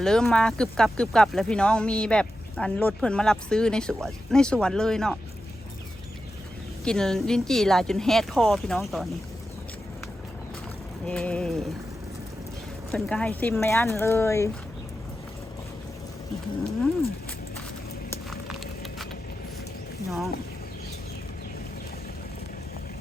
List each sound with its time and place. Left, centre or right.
0.0 s speech: centre
6.8 s speech: centre
11.0 s speech: centre
12.9 s speech: centre
18.1 s a sound: centre
20.1 s speech: centre